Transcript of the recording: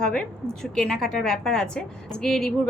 হবে, কিছু কেনাকাটার ব্যাপার আছে। আজকে রিভুর।